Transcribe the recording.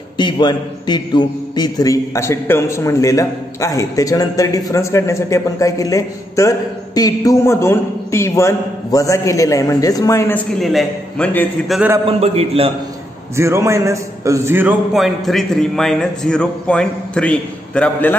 T1, T2, T3 असे terms म्हणलेलं आहे. त्याच्यानंतर डिफरन्स काढण्यासाठी आपण काय केले, तर T2 मधून T1 वजा केलेला आहे, म्हणजेच मायनस केलेलं आहे. म्हणजेच इथं जर आपण बघितलं 0 minus 0.33 minus 0.3, तर आपल्याला.